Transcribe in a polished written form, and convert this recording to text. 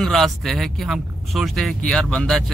रास्ते हैं कि हम सोचते हैं कि यार बंदा।